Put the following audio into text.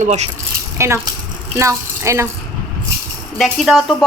বসো, এই নাও নাও, এই নাও, দেখি দাও তো।